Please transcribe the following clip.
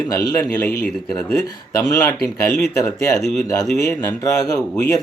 நல்ல நிலையில் இருக்கிறது. தமிழ்நாட்டின் கல்வித்தரத்தை அதுவே நன்றாக உயர்.